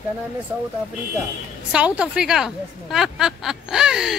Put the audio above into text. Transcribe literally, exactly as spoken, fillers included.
का नाम है South Africa. South Africa.